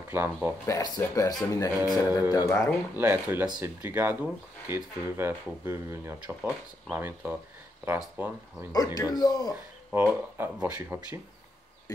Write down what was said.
Klánba. Persze, persze, mindenkit szeretettel várunk. Lehet, hogy lesz egy brigádunk, két fővel fog bővülni a csapat, mármint a Rustban, ha minden igaz. A Vasi Hapsi.